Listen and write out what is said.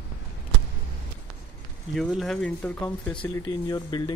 You will have intercom facility in your building.